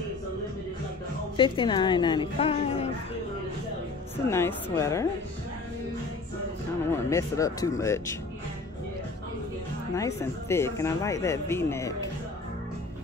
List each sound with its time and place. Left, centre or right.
1.3 s speech: centre
4.3 s speech: centre
6.9 s speech: centre
9.9 s speech: centre